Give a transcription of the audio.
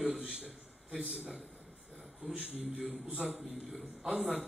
İşte tefsirlerde. Yani konuşmayayım diyorum, uzatmayayım diyorum. Anlat.